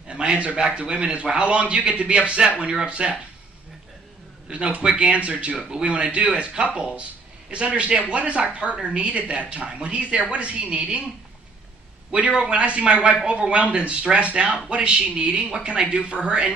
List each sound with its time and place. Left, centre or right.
0.1 s a sound: right
0.6 s a man's voice: right
4.5 s a man's voice: right
12.1 s a man's voice: right